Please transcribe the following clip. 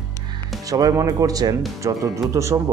সবাই মনে করছেন যত দ্রুত সম্ভব।